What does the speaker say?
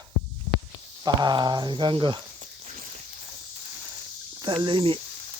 빨간 거 딸내미.